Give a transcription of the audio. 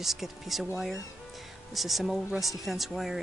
Just get a piece of wire. This is some old rusty fence wire.